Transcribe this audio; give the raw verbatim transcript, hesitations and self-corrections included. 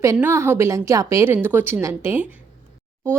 పెన్నా అహోబిలంకి ఆ పేరు ఎందుకు వచ్చిందంటే.